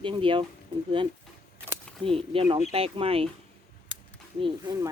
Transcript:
อย่างเดียวเพื่อนๆนี่เดี๋ยวหนองแตกใหม่ นี่เห็นไหม